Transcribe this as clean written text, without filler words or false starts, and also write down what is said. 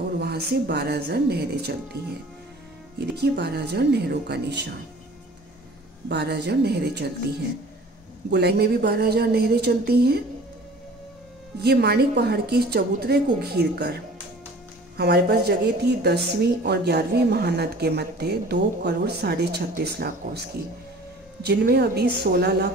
और वहाँ से 12,000 नहरें चलती हैं। ये देखिए 12,000 नहरों का निशान, 12,000 नहरें चलती हैं। गोलाई में भी 12,000 नहरें चलती हैं। ये माणिक पहाड़ के इस चबूतरे को घेर कर हमारे पास जगह थी 10वीं और 11वीं महानद के मध्य 2 करोड़ 36.5 लाख कोस की, जिनमें अभी 16 लाख।